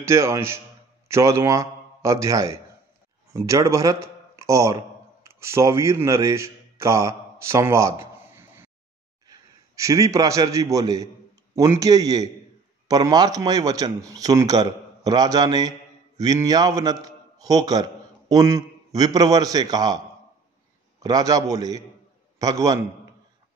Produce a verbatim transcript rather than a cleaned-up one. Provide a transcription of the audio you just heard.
द्वितीय अंश चौदहवां अध्याय। जड़ भरत और सौवीर नरेश का संवाद। श्री पराशर जी बोले, उनके ये परमार्थमय वचन सुनकर राजा ने विनयावनत होकर उन विप्रवर से कहा। राजा बोले, भगवन,